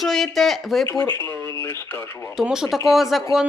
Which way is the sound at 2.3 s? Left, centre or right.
Centre.